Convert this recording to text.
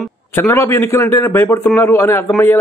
చంద్రబాబు ఎన్నికలంటేనే భయపడుతున్నారు అని అర్థమయ్యేలా.